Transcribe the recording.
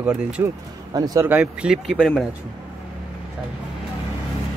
गरिदिन्छु। अनि सरको हामी फ्लिप की पनि बनाएको छु।